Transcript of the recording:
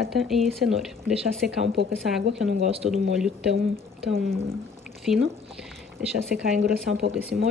E cenoura. Deixar secar um pouco essa água, que eu não gosto do molho tão, tão fino. Deixar secar e engrossar um pouco esse molho.